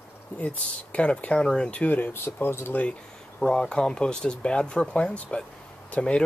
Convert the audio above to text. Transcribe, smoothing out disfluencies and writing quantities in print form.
It's kind of counterintuitive. Supposedly raw compost is bad for plants, but tomato